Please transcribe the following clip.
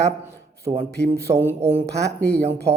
ครับ ส่วนพิมพ์ทรงองค์พระนี่ยังพอ